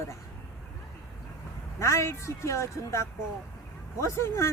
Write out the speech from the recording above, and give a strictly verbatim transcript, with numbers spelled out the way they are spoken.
날 지켜준다고 고생한.